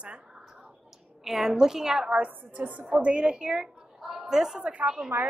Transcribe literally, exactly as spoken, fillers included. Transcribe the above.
And looking at our statistical data here, this is a Kaplan-Meier.